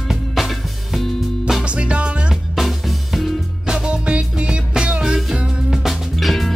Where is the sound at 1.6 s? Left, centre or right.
Right.